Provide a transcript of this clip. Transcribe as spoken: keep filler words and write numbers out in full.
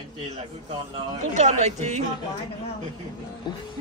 Chi là của con rồi. Của con rồi chi.